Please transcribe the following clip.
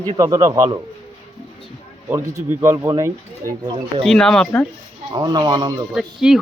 ততটা ভালো, ওর কিছু বিকল্প নেই। এই পর্যন্ত। কি নাম আপনার? আমার নাম আনন্দ ঘোষ। কি?